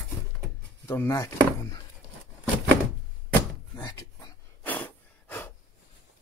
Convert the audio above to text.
Nyt on nähty on. Nähty on.